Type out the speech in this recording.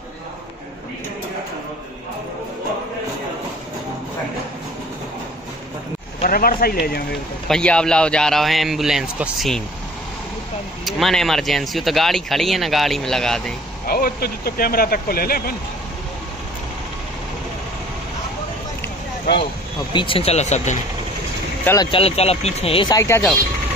Reverse ही ले जाएंगे तो। भैया अब लाओ जा रहा है एम्बुलेंस को सीन, मन इमरजेंसी हो तो गाड़ी खड़ी है ना, गाड़ी में लगा दें। आओ तो जितो कैमरा तक को ले ले अपन। आओ। और पीछे चलो सब जने, चलो चलो चलो पीछे ये साइड आ जाओ।